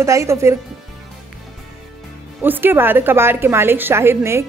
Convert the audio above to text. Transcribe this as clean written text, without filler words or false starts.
बताई तो फिर उसके बाद कबाड़ के मालिक शाहिद ने।